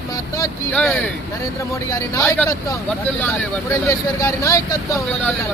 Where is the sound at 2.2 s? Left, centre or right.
Centre.